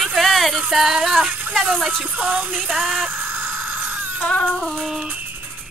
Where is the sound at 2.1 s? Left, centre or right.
Right.